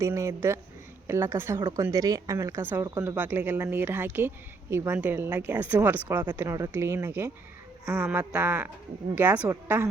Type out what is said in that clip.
ದಿನ ಎದ್ದು ಎಲ್ಲ ಕಸ ಹೊಡ್ಕೊಂಡೆ ರೀ. ಆಮೇಲೆ ಕಸ ಹೊಡ್ಕೊಂಡು ಬಾಗಿಲಿಗೆಲ್ಲ ನೀರು ಹಾಕಿ ಈಗ ಬಂದು ಎಲ್ಲ ಗ್ಯಾಸು ಒರೆಸ್ಕೊಳಕತ್ತೀನಿ ನೋಡ್ರಿ ಕ್ಲೀನಾಗಿ. ಮತ್ತು ಗ್ಯಾಸ್ ಒಟ್ಟು.